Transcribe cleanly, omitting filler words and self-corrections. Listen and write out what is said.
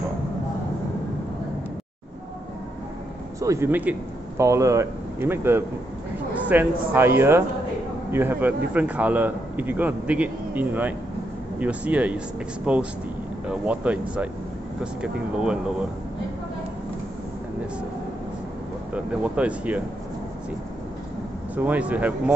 So if you make it taller, right, you make the sand higher, you have a different color. If you're going to dig it in, right, you'll see that it's exposed the water inside because it's getting lower and lower. And this water, the water is here. See? So once you have more